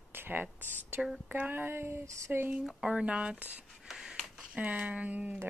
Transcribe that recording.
Catster guy saying or not. And